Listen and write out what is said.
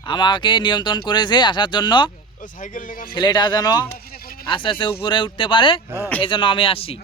আমাকে নিয়ন্ত্রণ করেছে আসার জন্য, ছেলেটা যেন আস্তে আস্তে উপরে উঠতে পারে, এই জন্য আমি আসছি।